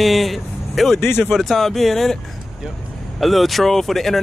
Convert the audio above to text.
It was decent for the time being, ain't it? Yep. A little troll for the internet.